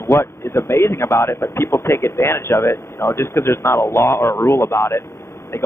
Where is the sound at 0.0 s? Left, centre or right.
Left.